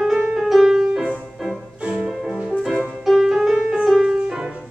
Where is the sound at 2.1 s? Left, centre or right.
Centre.